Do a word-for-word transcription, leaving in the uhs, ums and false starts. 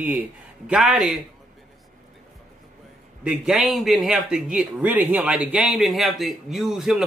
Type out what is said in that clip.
Gotti, the game didn't have to get rid of him. Like, the game didn't have to use him to